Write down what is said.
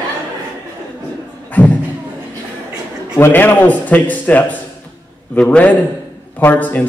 When animals take steps, the red parts in